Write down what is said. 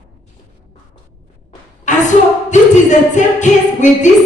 And so this is the same case with this.